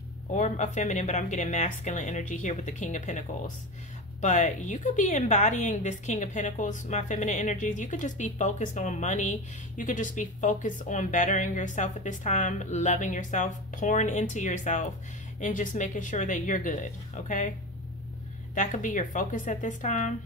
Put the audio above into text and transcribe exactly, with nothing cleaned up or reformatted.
Or a feminine, but I'm getting masculine energy here with the King of Pentacles. But you could be embodying this King of Pentacles, my feminine energies. You could just be focused on money. You could just be focused on bettering yourself at this time, loving yourself, pouring into yourself, and just making sure that you're good, okay? That could be your focus at this time.